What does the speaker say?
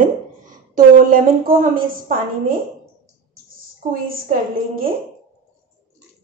तो लेमन को हम इस पानी में स्क्वीज कर लेंगे।